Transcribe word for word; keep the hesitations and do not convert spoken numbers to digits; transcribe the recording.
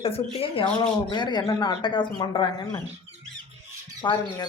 சுற்றியும் எவ்வளோ பேர் என்னென்ன அட்டகாசம் பண்ணுறாங்கன்னு பாருங்க.